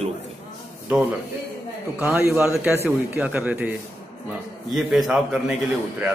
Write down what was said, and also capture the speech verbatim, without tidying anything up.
लोग थे? दो लड़के। तो कहाँ ये वारदात कैसे हुई, क्या कर रहे थे ये वहाँ? ये पेशाब करने के लिए उतरा।